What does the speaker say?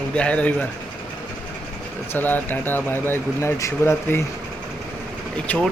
उद्या आहे रविवार. तर चला, tata, bye bye, good night, शुभरात्री. एक छोट.